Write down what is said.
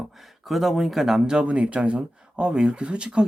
그러다 보니까 남자분의 입장에서는 아, 왜 이렇게 솔직하게